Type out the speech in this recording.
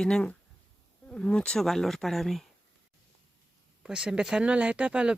Tienen mucho valor para mí. Pues empezando la etapa, lo